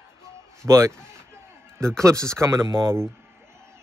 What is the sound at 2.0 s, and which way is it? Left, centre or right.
A man's voice, right.